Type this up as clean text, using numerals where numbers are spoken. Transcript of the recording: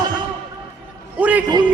우리 국민.